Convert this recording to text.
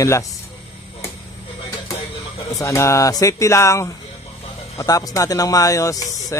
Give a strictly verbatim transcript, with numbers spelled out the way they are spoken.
Last. Sana safety lang. Matapos natin ng maayos.